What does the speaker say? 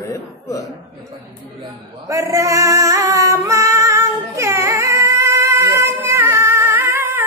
Pramangkin.